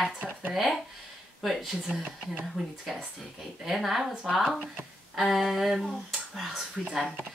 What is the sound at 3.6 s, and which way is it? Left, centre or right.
Speech, centre.